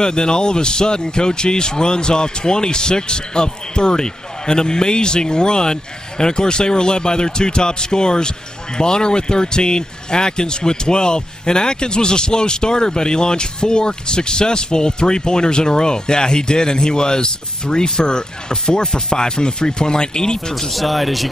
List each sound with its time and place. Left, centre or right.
0.0 s a man's voice: left
20.7 s speech: centre